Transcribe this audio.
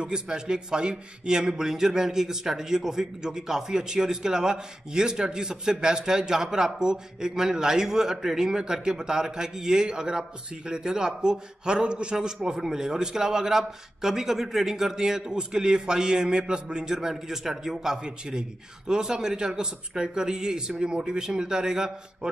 जो कि स्पेशली एक 5 EMA Bollinger band की एक स्ट्रेटजी है जो कि काफी अच्छी है। और इसके अलावा ये स्ट्रेटजी सबसे बेस्ट है जहां पर आपको एक मैंने लाइव ट्रेडिंग में करके बता रखा है कि ये अगर आप सीख लेते हैं तो आपको हर रोज कुछ ना कुछ प्रॉफिट मिलेगा। और इसके अलावा अगर आप कभी कभी ट्रेडिंग करती हैं तो उसके लिए 5 EMA plus Bollinger band की जो स्ट्रेटजी है वो काफी अच्छी रहेगी। तो दोस्तों आप मेरे चैनल को सब्सक्राइब कर लीजिए, इससे मुझे मोटिवेशन मिलता रहेगा। और